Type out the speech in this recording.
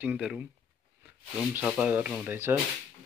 The room, room सफा गर्नु हुँदैछ।